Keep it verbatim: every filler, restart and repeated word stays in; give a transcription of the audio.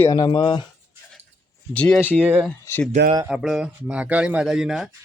અને આમાં જઈએ છીએ સીધા આપણે મહાકાળી માતાજીના.